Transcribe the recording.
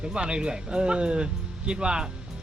ขึ้นมาเรื่อยๆ เออ คิดว่า